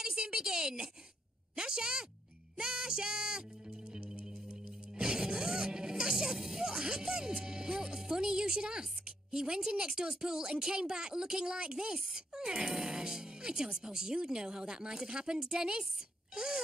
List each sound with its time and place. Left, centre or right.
0.0 s a sound: right
1.5 s a woman's voice: right
2.5 s music: right
4.9 s music: right
6.3 s speech: centre